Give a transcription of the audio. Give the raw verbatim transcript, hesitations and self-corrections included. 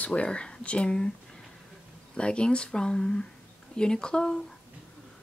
Wear gym leggings from Uniqlo.